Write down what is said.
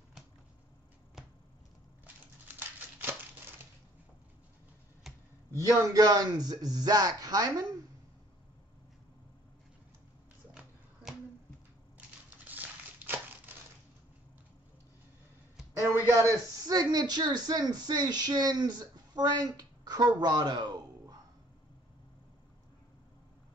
Young Guns, Zach Hyman. Zach Hyman. And we got a Signature Sensations, Frank Corrado.